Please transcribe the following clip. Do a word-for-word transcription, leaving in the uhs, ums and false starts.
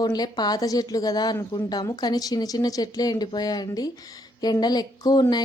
Only పాత చెట్లు కదా అనుకుంటాము, కానీ చిన్న చిన్న చెట్లే ఎండిపోయాయండి. ఎండలు ఎక్కువ ఉన్నాయి.